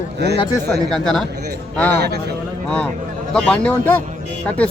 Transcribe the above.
నేను కట్టిస్తా నీకు, అంతేనా? బండి ఉంటే కట్టిస్తా.